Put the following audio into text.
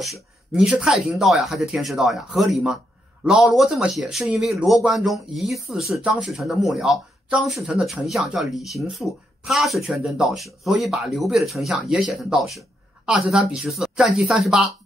士，你是太平道呀，还是天师道呀？合理吗？老罗这么写，是因为罗贯中疑似是张士诚的幕僚，张士诚的丞相叫李行素，他是全真道士，所以把刘备的丞相也写成道士。23比14，战绩38。